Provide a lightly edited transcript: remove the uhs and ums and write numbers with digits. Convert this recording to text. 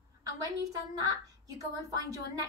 And when you've done that, you go and find your next